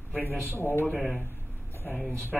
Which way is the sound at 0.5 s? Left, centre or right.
Left.